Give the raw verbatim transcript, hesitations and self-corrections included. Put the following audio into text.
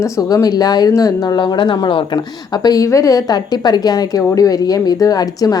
സുഖമില്ലായിരുന്നു എന്നുള്ളതും കൂടെ നമ്മൾ ഓർക്കണം. അപ്പോൾ ഇവർ തട്ടിപ്പറിക്കാനൊക്കെ ഓടി വരികയും ഇത് അടിച്ച്.